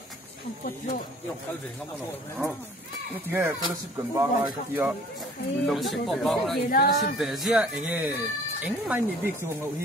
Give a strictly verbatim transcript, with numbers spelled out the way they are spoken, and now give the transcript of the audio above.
Ni tinge fellowship kan bang ai khatia min lo Fellowship pawh bang lai fellowship ve zia enge engmah ni bik chu ngo hi.